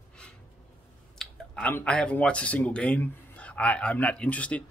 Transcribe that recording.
I haven't watched a single game. I'm not interested.